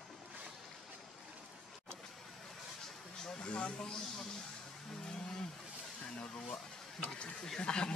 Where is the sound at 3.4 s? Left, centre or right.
Left.